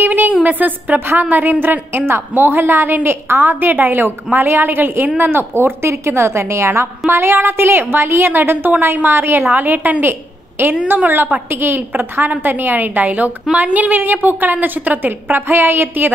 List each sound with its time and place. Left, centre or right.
0.0 s a sound: right
0.3 s a woman's voice: right
2.0 s a woman's voice: right
5.3 s a woman's voice: right
7.1 s a woman's voice: right
9.5 s a woman's voice: right
11.5 s a woman's voice: right